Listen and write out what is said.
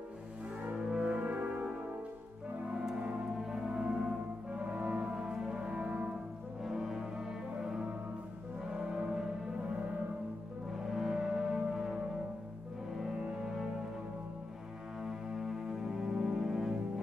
(no speech)